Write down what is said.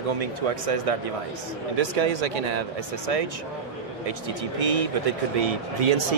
Going to access that device. In this case, I can have SSH, HTTP, but it could be VNC.